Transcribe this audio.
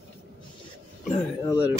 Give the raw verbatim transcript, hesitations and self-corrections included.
All right, I'll let her.